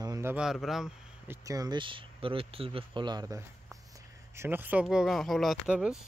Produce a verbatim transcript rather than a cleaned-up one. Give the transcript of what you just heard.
Unda baribir ham ikki o'n besh bir o'ttiz bo'lib qolardi. Shuni hisobga olgan holatda biz.